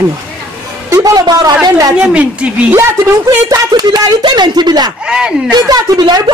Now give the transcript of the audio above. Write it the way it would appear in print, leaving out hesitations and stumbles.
I bolo bɔrɔ a den la. N ye min tibi. I y'a tibi, n ko i t'a tibi la, i tɛ mɛn tibi la. I t'a tibi la, i